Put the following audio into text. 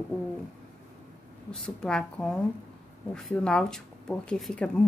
O sousplat com o fio náutico, porque fica